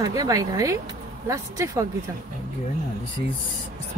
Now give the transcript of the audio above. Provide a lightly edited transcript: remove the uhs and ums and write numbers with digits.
क्या बाहिर है, लास्टै फगी छ। होइन, this is.